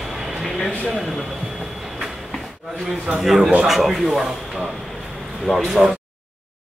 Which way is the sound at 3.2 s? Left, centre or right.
Centre.